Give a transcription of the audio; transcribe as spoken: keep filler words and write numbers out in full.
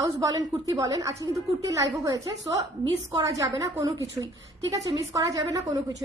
বলেন, কুর্তি বলেন, আজকে কিন্তু কুর্তি লাইভও হয়েছে। সো মিস করা যাবে না কোনো কিছুই, ঠিক আছে? মিস করা যাবে না কোনো কিছু।